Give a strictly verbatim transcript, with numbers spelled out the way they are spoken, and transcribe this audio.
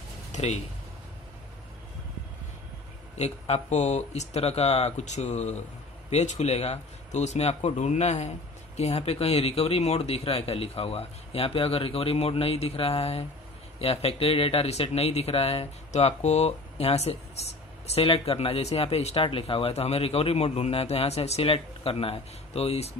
three. एक आपको इस तरह का कुछ पेज खुलेगा, तो उसमें आपको ढूंढना है कि यहाँ पे कहीं रिकवरी मोड दिख रहा है क्या लिखा हुआ। यहाँ पे अगर रिकवरी मोड नहीं दिख रहा है या factory data reset नहीं दिख रहा है तो आपको यहाँ से सेलेक्ट करना है। जैसे यहाँ पे स्टार्ट लिखा हुआ है तो हमें रिकवरी मोड ढूंढना है, तो यहाँ से सिलेक्ट करना है। तो इस।